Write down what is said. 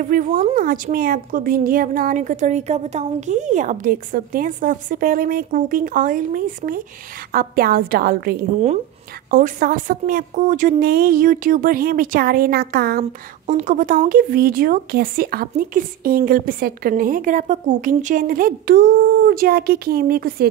Everyone, आज मैं आपको भिंडियाँ बनाने का तरीका बताऊंगी। ये आप देख सकते हैं। सबसे पहले मैं कुकिंग ऑयल में इसमें आप प्याज डाल रही हूँ और साथ साथ मैं आपको जो नए यूट्यूबर हैं बेचारे नाकाम, उनको बताऊंगी वीडियो कैसे आपने किस एंगल पे सेट करने हैं। अगर आपका कुकिंग चैनल है, दूर जाके कैमरे को सेट।